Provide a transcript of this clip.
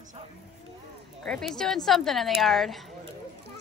Grampy's doing something in the yard.